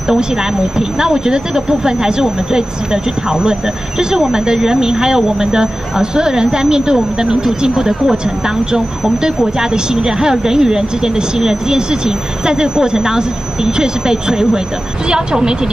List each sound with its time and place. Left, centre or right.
0.1 s speech: right
7.7 s speech: centre
9.6 s speech: right